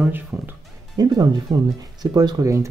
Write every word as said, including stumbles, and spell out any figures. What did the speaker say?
De fundo. Em background de fundo, né, você pode escolher entre